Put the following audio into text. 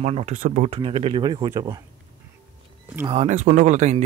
আমাৰ নৰ্থ ইষ্টত বহুত ধুনীয়াকৈ ডেলিভাৰী হৈ যাব। নেক্সট বন্ধুসকল, এটা ইণ্ডিয়ান।